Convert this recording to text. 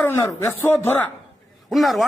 ఉన్నారు, ఎస్ఓ దొర ఉన్నారు.